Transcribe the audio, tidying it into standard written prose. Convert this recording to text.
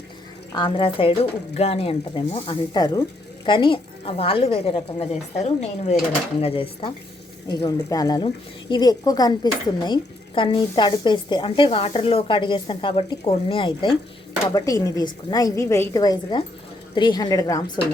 Andhra side uggani అంటారేమో అంటారు, కానీ వాళ్ళు వేరే రకంగా చేస్తారు, నేను వేరే రకంగా చేస్తా. ఇగోండి పేలాలు ఇవి ఎక్కువ కనిపిస్తున్నాయి, కానీ తడిపేస్తే అంటే వాటర్లో కడిగేస్తాం కాబట్టి కొన్ని అవుతాయి కాబట్టి ఇన్ని తీసుకున్నా. ఇవి వెయిట్ వైజ్గా 300 గ్రామ్స్ ఉన్నాయి.